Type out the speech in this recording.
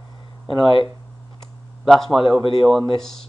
Anyway, that's my little video on this.